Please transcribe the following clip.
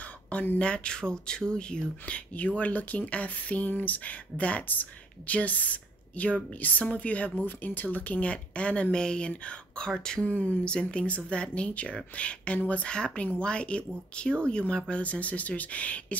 Unnatural to you. You are looking at things that's just, some of you have moved into looking at anime and cartoons and things of that nature. And what's happening, why it will kill you, my brothers and sisters, is